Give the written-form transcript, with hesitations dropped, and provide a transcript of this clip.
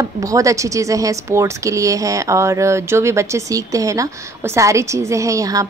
बहुत अच्छी चीज़ें हैं, स्पोर्ट्स के लिए हैं और जो भी बच्चे सीखते हैं ना वो सारी चीज़ें हैं यहाँ।